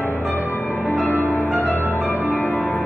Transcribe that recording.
(no speech)